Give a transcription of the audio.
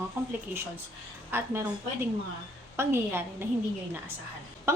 Complications at merong pwedeng mga pangyayari na hindi nyo inaasahan.